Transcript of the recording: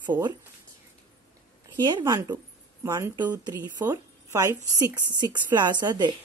4. Here 1, 2, 1, 2, 3, 4, 5, 6. 6 flowers are there.